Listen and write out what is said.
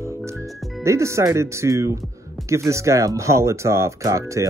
They decided to give this guy a Molotov cocktail.